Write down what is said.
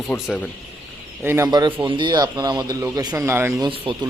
47। এই নাম্বারে ফোন দিয়ে আপনারা আমাদের লোকেশন নারায়ণগঞ্জ ফতুল্লা।